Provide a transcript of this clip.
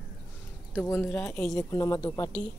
তো বন্ধুরা, এই দেখুন আমার দোপাটি।